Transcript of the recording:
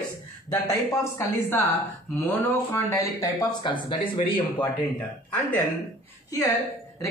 The type of skull is the monocondylic type of skulls. That is very important. And then here